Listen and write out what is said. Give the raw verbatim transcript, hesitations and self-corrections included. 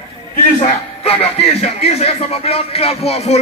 Keisha, come here, Keisha. Keisha, you're some blood clot powerful.